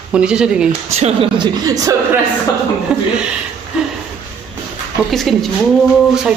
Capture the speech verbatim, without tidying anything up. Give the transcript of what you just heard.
वो नीचे चली गई। चलो जी, सरप्राइज खत्म हो गया। वो किसके नीचे? वो साइड।